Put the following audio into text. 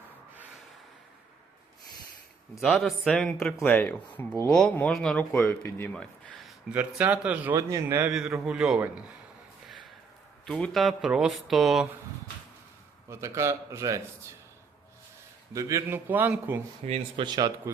Зараз це він приклеїв. Було можна рукою підіймати. Дверцята жодні не відрегульовані. Тута просто отака жесть. Добірну планку він спочатку.